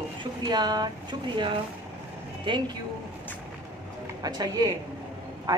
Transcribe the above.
शुक्रिया शुक्रिया, thank you. अच्छा ये।